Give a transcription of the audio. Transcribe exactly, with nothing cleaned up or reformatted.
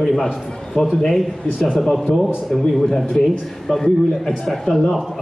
Very much. For today, it's just about talks and we will have drinks, but we will expect a lot.